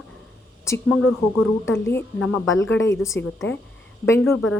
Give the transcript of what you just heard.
ಚಿಕ್ಕಮಗಳೂರು ಹೋಗೋ ರೂಟಲ್ಲಿ ನಮ್ಮ ಬಲಗಡೆ ಇದು ಸಿಗುತ್ತೆ. ಬೆಂಗಳೂರು ಬರೋ.